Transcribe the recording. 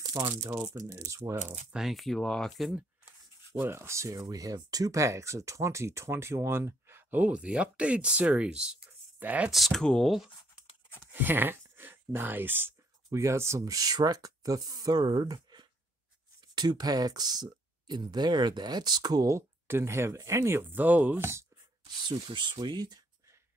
Fun to open as well. Thank you, Lockn. What else here? We have 2 packs of 2021. Oh, the update series. That's cool. Nice. We got some Shrek the Third. 2 packs in there. That's cool. Didn't have any of those. Super sweet.